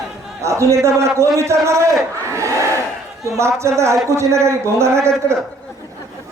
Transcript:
अजून एकदा मला कोण विचारणार आहे? ते मागच्या तर ऐकूच ना काही भोंगा नाही का तिकडं?